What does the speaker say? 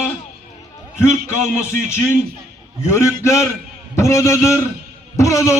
Türk kalması için Yörükler buradadır, burada.